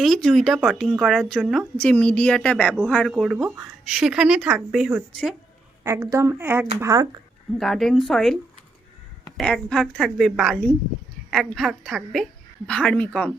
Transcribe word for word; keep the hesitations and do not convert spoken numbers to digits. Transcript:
এই জুঁইটা পটিং করার জন্য যে মিডিয়াটা ব্যবহার করব সেখানে থাকবে হচ্ছে একদম এক ভাগ গার্ডেন সয়েল, এক ভাগ থাকবে বালি, এক ভাগ থাকবে ভার্মিকম্পোস্ট।